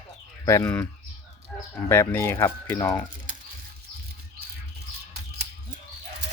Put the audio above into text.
เป็น แบบนี้ครับพี่น้อง